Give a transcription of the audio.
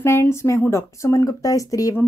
Friends, मैं हूं doctor Suman Gupta, स्त्री एवं।